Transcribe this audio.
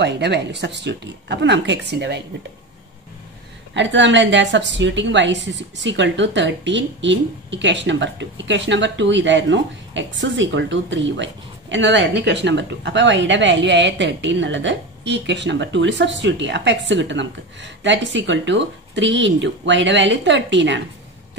വൈയുടെ value substitute ചെയ്യുക. അപ്പോൾ നമുക്ക് എക്സിന്റെ വാല്യൂ കിട്ടും. അടുത്ത നമ്മൾ എന്താ? Substituting y equal to 13 in equation number 2. Equation number 2 ഇതായിരുന്നു, x is equal to 3y എന്നതായിരുന്നു ഇക്വേഷൻ നമ്പർ 2. അപ്പോൾ വൈയുടെ വാല്യൂ ആയ 13 എന്നുള്ളത് ഈ ഇക്വേഷൻ നമ്പർ 2-ൽ സബ്സ്റ്റിറ്റ്യൂട്ട് ചെയ്യുക. അപ്പോൾ എക്സ് കിട്ടും നമുക്ക്. That is equal to 3 into വൈയുടെ വാല്യൂ 13 ആണ്.